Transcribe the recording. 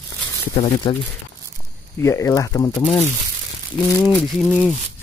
Kita lanjut lagi. Ya elah teman-teman, ini di sini.